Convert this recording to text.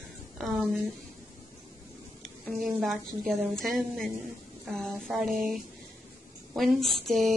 I'm getting back together with him, and Friday, Wednesday.